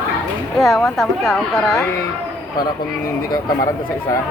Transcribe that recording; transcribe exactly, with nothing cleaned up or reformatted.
Ihawan tama kaon kara. Ay, para kung hindi ka tamaran ka sa isa,